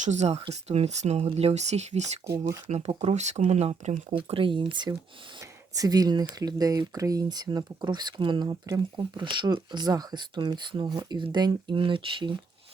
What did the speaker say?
Захисту міцного для усіх військових на Покровському напрямку українців, цивільних людей, українців на Покровському напрямку. Прошу захисту міцного і вдень, і вночі.